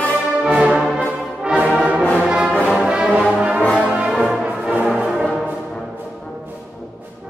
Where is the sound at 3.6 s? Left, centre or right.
Left.